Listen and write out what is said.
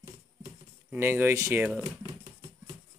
Negotiable.